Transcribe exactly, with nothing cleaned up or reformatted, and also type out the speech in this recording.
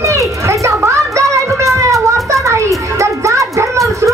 त्यांच्या बाप दादांनी मिळवलेला वारसा नाही, तर जात धर्म.